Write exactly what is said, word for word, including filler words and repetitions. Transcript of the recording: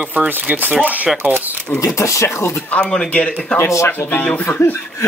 First gets their shekels. Get the shekel. I'm gonna get it. I'm gonna watch the video first.